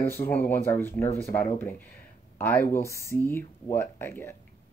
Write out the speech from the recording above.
This was one of the ones I was nervous about opening. I will see what I get.